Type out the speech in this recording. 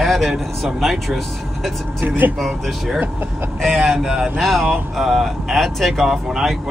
Added some nitrous to the boat this year, and now at takeoff, when I